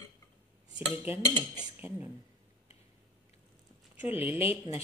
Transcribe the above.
Sinigang mix, ganun. Actually, late na.